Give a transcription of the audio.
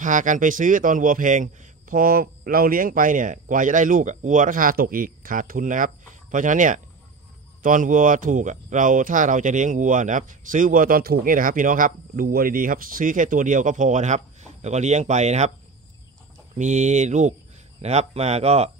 พากันไปซื้อตอนวัวแพง พอเราเลี้ยงไปเนี่ยกว่าจะได้ลูกวัวราคาตกอีกขาดทุนนะครับ เพราะฉะนั้นเนี่ย ตอนวัวถูกถ้าเราจะเลี้ยงวัวนะครับ ซื้อวัวตอนถูกนี่แหละครับพี่น้องครับดูวัวดีๆครับซื้อแค่ตัวเดียวก็พอนะครับ แล้วก็เลี้ยงไปนะครับ มีลูกนะครับมาก็